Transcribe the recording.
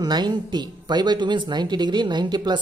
90, pi by 2 means 90 degree, 90 plus